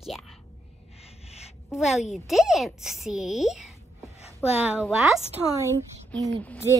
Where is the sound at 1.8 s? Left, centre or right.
Centre.